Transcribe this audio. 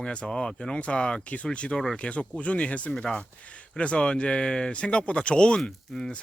통해서 벼농사 기술 지도를 계속 꾸준히 했습니다. 그래서 이제 생각보다 좋은